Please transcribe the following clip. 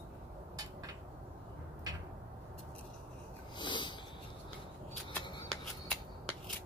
(no speech)